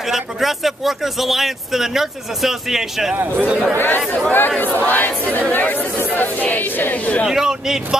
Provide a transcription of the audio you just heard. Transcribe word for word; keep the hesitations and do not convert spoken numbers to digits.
To the Progressive Workers Alliance, to the Nurses Association. To the Progressive Workers Alliance, to the Nurses Association. You don't need